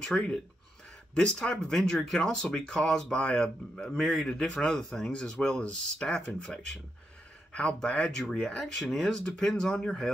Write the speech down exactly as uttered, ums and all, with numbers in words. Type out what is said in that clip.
Treated. This type of injury can also be caused by a myriad of different other things, as well as staph infection. How bad your reaction is depends on your health.